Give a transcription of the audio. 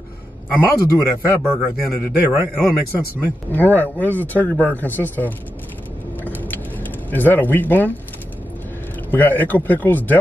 I might as well do it at Fatburger at the end of the day, right? It only makes sense to me. All right, what does the turkey burger consist of? Is that a wheat bun? We got ickle pickles,